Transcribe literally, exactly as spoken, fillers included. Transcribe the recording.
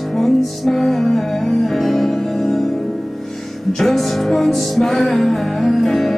One smile, just one smile.